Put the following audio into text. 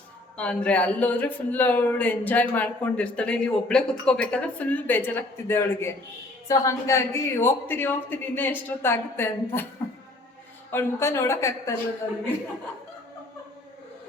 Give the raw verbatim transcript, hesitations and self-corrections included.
ಅಂದ್ರೆ ಅಲ್ಲೋದ್ರೆ ಫುಲ್ ಅವಳು ಎಂಜಾಯ್ ಮಾಡ್ಕೊಂಡಿರ್ತಾಳೆ, ಇಲ್ಲಿ ಒಬ್ಳೆ ಕುತ್ಕೋಬೇಕಾದ್ರೆ ಫುಲ್ ಬೇಜಾರಾಗ್ತಿದೆ ಅವಳಿಗೆ. ಸೊ ಹಂಗಾಗಿ ಹೋಗ್ತೀನಿ ಹೋಗ್ತೀನಿ, ಇನ್ನೇ ಎಷ್ಟೊತ್ತಾಗುತ್ತೆ ಅಂತ ಅವಳ ಮುಖ ನೋಡಕ್ ಆಗ್ತಾ ಇಲ್ಲ ನನಗೆ.